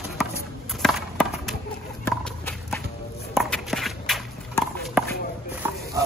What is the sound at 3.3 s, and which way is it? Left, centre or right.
Walk, centre.